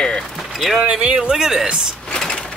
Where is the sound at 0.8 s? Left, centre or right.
Right.